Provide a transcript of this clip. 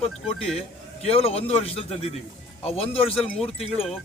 20 ಕೋಟಿ ಕೇವಲ ಒಂದು ವರ್ಷದಲ್ಲಿ ತಂದಿದ್ದೀವಿ. ಆ ಒಂದು ವರ್ಷದಲ್ಲಿ 3 ತಿಂಗಳು.